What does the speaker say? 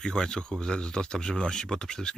Łańcuchów z dostaw żywności, bo to przede wszystkim